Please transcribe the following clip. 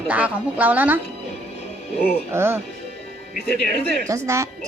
ตาของพวกเราแล้วนะ เออ 見せてやるぜ。 จะแสดง